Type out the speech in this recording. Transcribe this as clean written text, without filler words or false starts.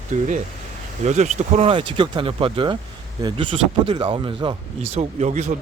들이 여지없이 또 코로나의 직격탄 여파들, 뉴스 속보들이 나오면서 여기서도.